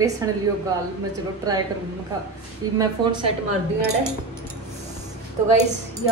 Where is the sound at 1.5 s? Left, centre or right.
Centre.